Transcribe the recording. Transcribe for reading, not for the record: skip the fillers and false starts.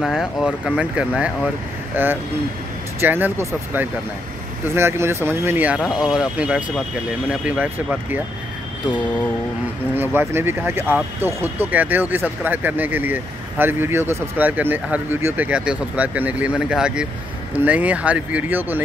है और कमेंट करना है और चैनल को सब्सक्राइब करना है। तो उसने कहा कि मुझे समझ में नहीं आ रहा और अपनी वाइफ से बात कर ले। मैंने अपनी वाइफ से बात किया तो वाइफ ने भी कहा कि आप तो ख़ुद तो कहते हो कि सब्सक्राइब करने के लिए, हर वीडियो को सब्सक्राइब करने, हर वीडियो पे कहते हो सब्सक्राइब करने के लिए। मैंने कहा कि नहीं, हर वीडियो को नहीं।